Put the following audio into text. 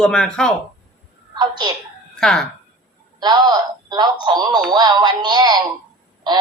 มาเข้า เข้า7 ค่ะ แล้วของหนูอ่ะวันเนี้ย